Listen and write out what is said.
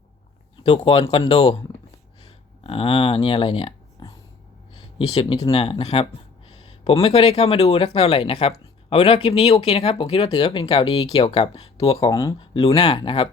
ตัวคอนคอนโด นี่อะไรเนี่ย20มิถุนายนนะครับ ผมไม่ค่อยได้เข้ามาดูสักเท่าไหร่นะครับ เอาเป็นว่าคลิปนี้โอเคนะครับ ผมคิดว่าถือว่าเป็นข่าวดีเกี่ยวกับตัวของลูน่านะครับ